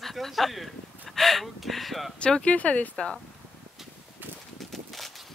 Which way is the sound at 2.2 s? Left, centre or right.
Left.